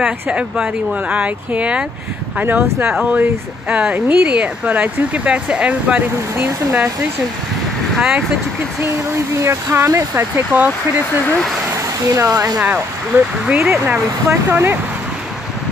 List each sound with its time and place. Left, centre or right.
0.0 s speech: centre
7.9 s speech: centre
9.1 s speech: right
11.7 s a sound: right
12.3 s speech: right
12.6 s speech: centre